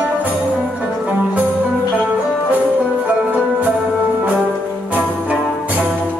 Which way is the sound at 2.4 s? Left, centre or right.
Right.